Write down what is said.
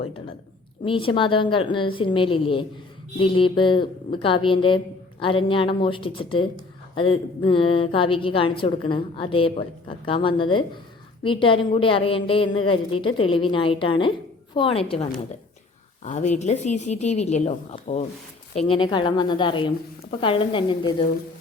പോയിട്ടുള്ളത്. മീശമാധവൻ സിനിമയിലില്ലേ, ദിലീപ് കാവ്യന്റെ അരഞ്ഞാണം മോഷ്ടിച്ചിട്ട് അത് കാവ്യക്ക് കാണിച്ചു കൊടുക്കണ അതേപോലെ കക്കാൻ വന്നത് വീട്ടുകാരും കൂടി അറിയണ്ടേ എന്ന് കരുതിയിട്ട് തെളിവിനായിട്ടാണ് ഫോണേറ്റ് വന്നത്. ആ വീട്ടിൽ CCTV ഇല്ലല്ലോ, അപ്പോൾ എങ്ങനെ കള്ളൻ വന്നത് അറിയും? അപ്പോൾ കള്ളൻ തന്നെ എന്ത് ചെയ്തു?